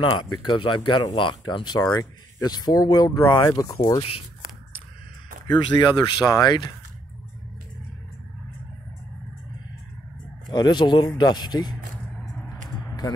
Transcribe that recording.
Not, because I've got it locked. I'm sorry. It's four-wheel drive, of course. Here's the other side. Oh, it is a little dusty. Kind